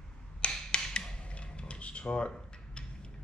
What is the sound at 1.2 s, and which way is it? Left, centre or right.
Dishes, left.